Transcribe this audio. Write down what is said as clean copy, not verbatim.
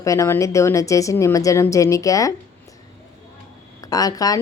పోయినామండి దేవుని వచ్చేసి నిమజ్జనం చేయనీకే. కానీ.